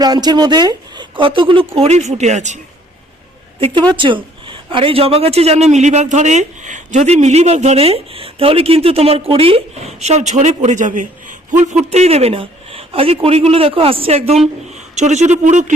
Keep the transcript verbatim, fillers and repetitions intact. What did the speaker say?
ব্রাঞ্চের মধ্যে কতগুলো কড়ি ফুটে আছে দেখতে পাচ্ছ? আর এই জবা গাছে যেন মিলিবাগ ধরে, যদি মিলিবাগ ধরে তাহলে কিন্তু তোমার কড়ি সব ঝরে পড়ে যাবে, ফুল ফুটতেই দেবে না। আগে কড়িগুলো দেখো আসছে একদম ছোট ছোট পুরো।